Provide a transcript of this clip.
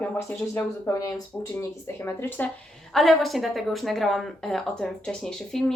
Właśnie, że źle uzupełniają współczynniki stechiometryczne, ale właśnie dlatego już nagrałam o tym wcześniejszy filmik.